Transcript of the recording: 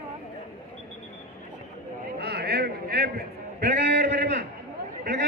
ಹಾ, ಬೆಳಗಾವಿ ಬರ್ರಿಮ್ಮ, ಬೆಳಗಾವಿ.